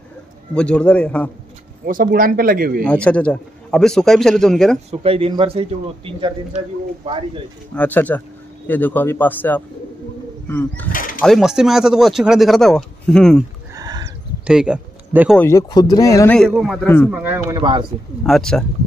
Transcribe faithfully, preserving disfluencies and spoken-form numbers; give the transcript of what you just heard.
वो जोरदार है, हाँ। वो सब उड़ान पे लगे हुए हैं। अच्छा अच्छा अच्छा अभी सुकाई भी चले थे उनके ना? सुकाई दिन भर से ही, जो तीन चार दिन से अभी वो बाहर ही गए थे। अच्छा अच्छा ये देखो अभी पास से आप। हम्म, अभी मस्ती में आया था तो वो अच्छी खड़ा दिख रहा था वो। हम्म, ठीक है। देखो, ये खुद ने इन्होंने देखो, मद्रास से मंगाया हूँ मैंने बाहर से। अच्छा।